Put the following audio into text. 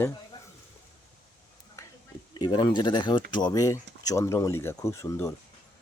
এবার আমি যেটা দেখাবো টবে চন্দ্রমল্লিকা, খুব সুন্দর।